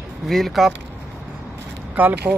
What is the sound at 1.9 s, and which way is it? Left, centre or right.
Speech, right.